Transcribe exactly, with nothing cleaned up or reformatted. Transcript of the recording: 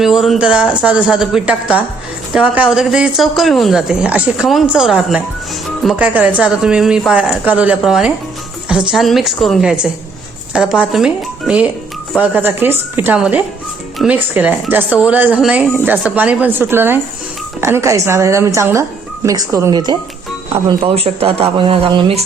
तुम्ही वरून त्याला साधं साधं पीठ टाकता तेव्हा काय होतं की त्याची चव कमी होऊन जाते, अशी खमंग चव राहत नाही. मग काय करायचं, आता तुम्ही मी पा कालवल्याप्रमाणे असं छान मिक्स करून घ्यायचं आहे. आता पहा तुम्ही, मी पालकाचा किस पिठामध्ये मिक्स केला आहे. जास्त ओला झाला नाही, जास्त पाणी पण सुटलं नाही आणि काहीच नाही. आता ह्याला मी चांगलं मिक्स करून घेते. आपण पाहू शकता, आता आपण ह्याला चांगलं मिक्स.